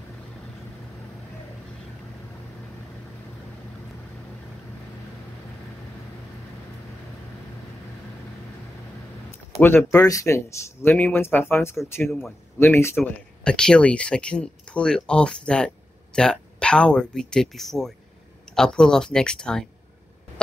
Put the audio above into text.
With a burst finish, Lemmy wins by final score 2-1. Lemmy's the winner. Achilles, I couldn't pull it off that power we did before. I'll pull off next time.